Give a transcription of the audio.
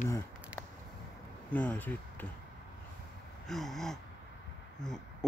Näin sitten. Joo. Joo.